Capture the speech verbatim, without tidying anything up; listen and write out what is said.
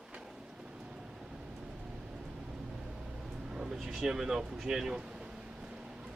A my ciśniemy na opóźnieniu.